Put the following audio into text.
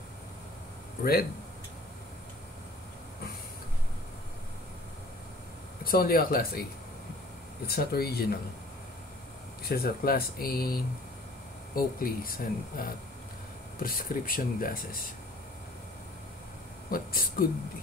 Red. It's only a Class A. It's not original. This is a Class A Oakley and prescription glasses. What's good?